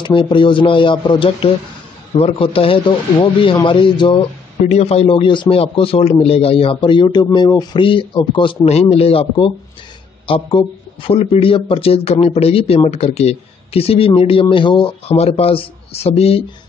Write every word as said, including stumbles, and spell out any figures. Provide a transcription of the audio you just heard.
में परियोजना या प्रोजेक्ट वर्क होता है तो वो भी हमारी जो P D F file होगी उसमें आपको सोल्ड मिलेगा। यहाँ पर यूट्यूब में वो free of cost नहीं मिलेगा आपको, आपको full P D F purchase करनी पड़ेगी पेमेंट करके। किसी भी मीडियम में हो, हमारे पास सभी।